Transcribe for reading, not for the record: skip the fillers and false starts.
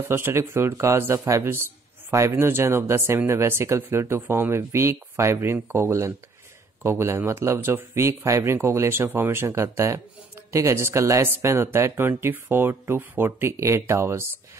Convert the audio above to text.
Prostatic fluid cause the fibrinogen of the seminal vesicle fluid to form a weak fibrin coagulant, मतलब जो week fibrin coagulation formation करता है, ठीक है, जिसका लाइफ span होता है 24 to 48 hours.